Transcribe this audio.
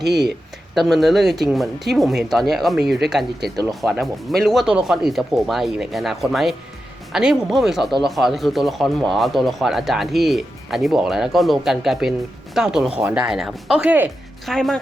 ที่ดำเนินเรื่องจริงๆมันที่ผมเห็นตอนนี้ก็มีอยู่ด้วยกัน7ตัวละครนะผมไม่รู้ว่าตัวละครอื่นจะโผล่มาอีกในอนาคตไหม อันนี้ผมเพิ่มอีก2ตัวละครก็คือตัวละครหมอตัวละครอาจารย์ที่อันนี้บอกแล้วนะก็รวมกันกลายเป็น9ตัวละครได้นะครับโอเคใครมา